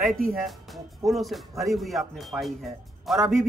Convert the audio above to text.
Variety है वो फूलों से भरी हुई आपने पाई है और अभी भी।